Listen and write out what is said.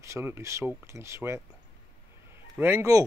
Absolutely soaked in sweat. Rengo!